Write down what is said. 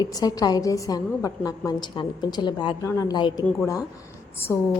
It side try చేశాను, but నాకు మంచిగా అనిపించలేదు background and lighting కూడా. సో.